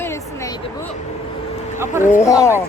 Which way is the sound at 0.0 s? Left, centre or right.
Centre.